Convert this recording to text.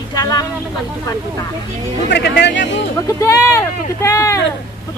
Dalam kehidupan kita. Bu, pergedelnya, Bu. Begedel, begedel.